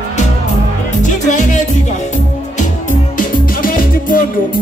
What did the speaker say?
Chinzwa yakaitika. Akaiti pondo.